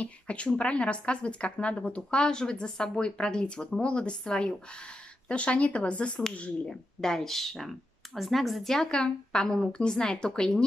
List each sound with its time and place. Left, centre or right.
0.0 s a woman's voice: left
6.7 s speech: centre